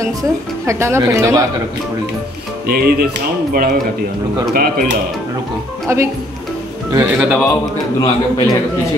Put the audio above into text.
से हटाना पड़ेगा ना। दबा कर रखे पड़ेगा। ये साउंड बढ़ावे खातिर रुको, का कइला? रुको। अभी एक दबाओ दोनों आगे, पहले एक पीछे।